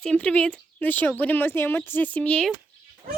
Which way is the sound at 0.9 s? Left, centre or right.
Left.